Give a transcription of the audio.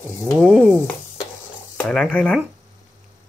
โอ้ ถอยหลังถอยหลัง